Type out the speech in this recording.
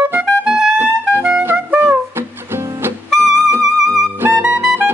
(no speech)